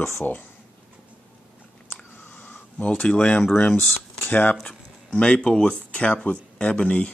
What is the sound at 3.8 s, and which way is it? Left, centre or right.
Speech, left.